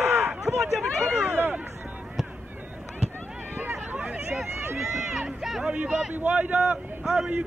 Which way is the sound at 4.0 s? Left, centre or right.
Right.